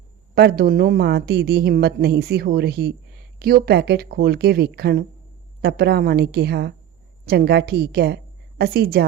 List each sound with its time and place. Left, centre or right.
0.3 s a woman's voice: right